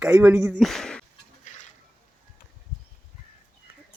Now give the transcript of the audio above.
கை வலிக்குது.